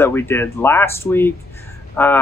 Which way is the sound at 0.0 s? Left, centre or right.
Centre.